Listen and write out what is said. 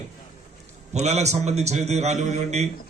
పొలాలకు సంబంధించినది కానివ్వండి.